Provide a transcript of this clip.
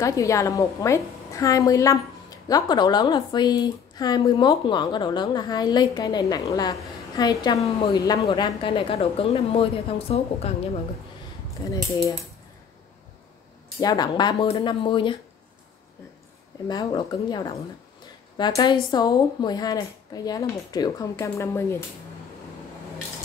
Có chiều dài là 1m25, gốc có độ lớn là phi 21, ngọn có độ lớn là 2 ly. Cây này nặng là 215 g, cây này có độ cứng 50 theo thông số của cần nha mọi người. Cây này thì dao động 30 đến 50 nhé. Em báo độ cứng dao động đó. Và cây số 12 này, cái giá là 1.050.000.